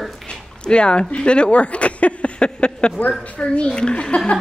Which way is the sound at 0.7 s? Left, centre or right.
Left.